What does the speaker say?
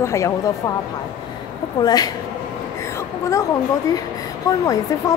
都係有好多花牌。不過咧，我覺得韓國啲開幕儀式花。